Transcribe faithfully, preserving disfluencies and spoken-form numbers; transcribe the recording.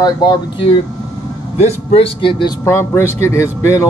Right, barbecue. This brisket, this prime brisket has been